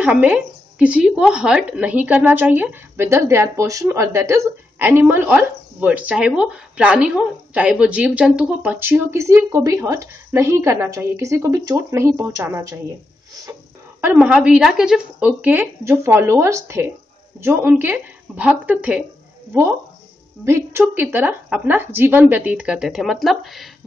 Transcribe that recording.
हमें किसी को हर्ट नहीं करना चाहिए, whether they are person और that is animal और बर्ड्स, चाहे वो प्राणी हो, चाहे वो जीव जंतु हो, पक्षी हो, किसी को भी हर्ट नहीं करना चाहिए, किसी को भी चोट नहीं पहुंचाना चाहिए। और महावीरा के जो फॉलोअर्स थे, जो उनके भक्त थे, वो भिक्षुक की तरह अपना जीवन व्यतीत करते थे। मतलब।